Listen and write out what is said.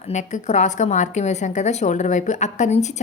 Neck క్రాస్గా marking వేసాం కదా షోల్డర్ వైపు, అక్కడ నుంచి.